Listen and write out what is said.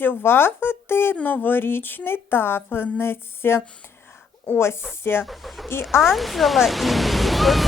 Вафити новорічний танець. Ось. І Анжела, і Ліф.